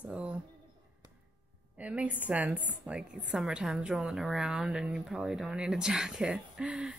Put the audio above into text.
So it makes sense. Like, summertime's rolling around and you probably don't need a jacket.